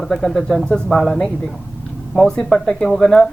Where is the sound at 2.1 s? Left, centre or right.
Centre.